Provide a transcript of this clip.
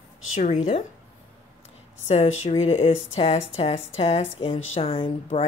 Sharita. So Sharita is task, task, task, and shine bright.